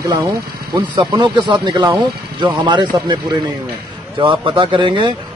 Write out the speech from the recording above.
निकला हूं, उन सपनों के साथ निकला हूं जो हमारे सपने पूरे नहीं हुए। जब आप पता करेंगे।